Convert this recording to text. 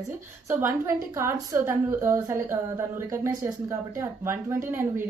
So 120 cards తను recognise చేసింది కాబట్టి 120 నేను.